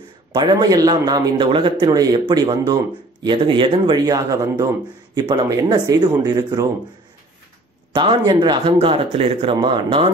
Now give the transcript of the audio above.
பழமையெல்லாம் நாம் இந்த உலகத்தினுடைய எப்படி வந்தோம், எதன் வழியாக வந்தோம், இப்ப நம்ம என்ன செய்து கொண்டு இருக்கிறோம், தான் என்ற அகங்காரத்தில் இருக்கிறோமா, நான்.